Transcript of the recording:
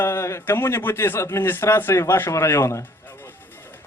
Кому-нибудь из администрации вашего района.